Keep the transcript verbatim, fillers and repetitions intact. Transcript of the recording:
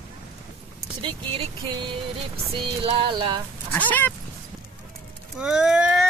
Sedikit dikit si Lala. Asep. Weh.